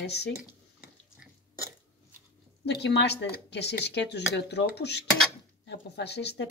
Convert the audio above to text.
Δοκιμάστε κι εσείς και τους δυο τρόπους και αποφασίστε.